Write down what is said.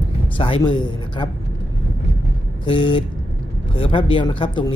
ซ้ายมือนะครับ คือ เผลอแป๊บเดียวนะครับตรง